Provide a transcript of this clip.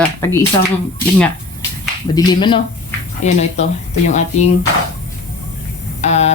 Tagi-isang, yun nga, madilim ano. Ayan o, ito. Ito yung ating